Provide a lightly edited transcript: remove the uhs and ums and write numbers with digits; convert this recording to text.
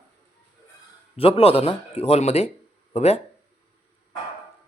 झोपला होता ना हॉलमध्ये बब्या?